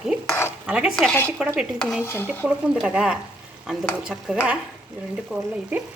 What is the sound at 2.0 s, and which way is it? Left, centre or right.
Dishes, left.